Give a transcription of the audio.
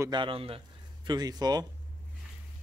Put that on the filthy floor.